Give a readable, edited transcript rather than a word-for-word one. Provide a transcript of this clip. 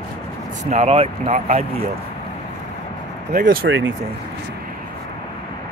It's not ideal. And that goes for anything.